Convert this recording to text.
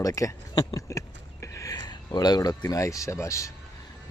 ನೋಡೋಕ್ಕೆ. ಒಳಗಡೆ ಹೋಗ್ತೀನಿ. ಆಯ್ ಶಬಾಷ್.